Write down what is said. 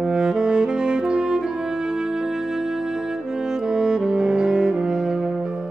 (no speech)